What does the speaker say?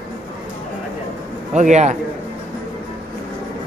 हो गया।